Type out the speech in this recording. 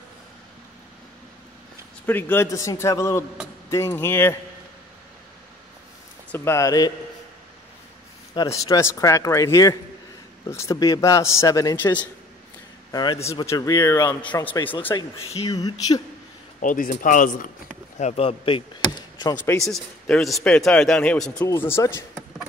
It's pretty good. Does seem to have a little ding here. That's about it. Got a stress crack right here. Looks to be about 7 inches. All right, this is what your rear trunk space looks like. Huge. All these Impalas have big trunk spaces. There is a spare tire down here with some tools and such.